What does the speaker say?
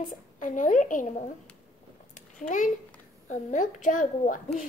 Another animal, and then a milk jug 1.